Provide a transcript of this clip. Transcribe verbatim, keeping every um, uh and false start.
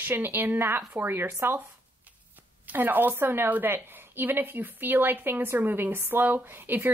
In that for yourself. And also know that even if you feel like things are moving slow, if you're